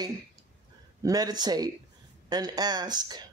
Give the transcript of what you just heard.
Meditate and ask.